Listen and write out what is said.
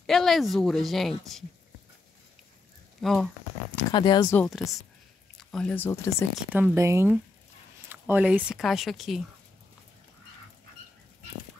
Belezura, gente. Ó, cadê as outras? Olha as outras aqui também. Olha esse cacho aqui.